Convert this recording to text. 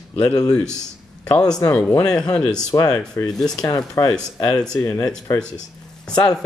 Let it loose. Call this number 1-800-SWAG for your discounted price added to your next purchase. Side effects.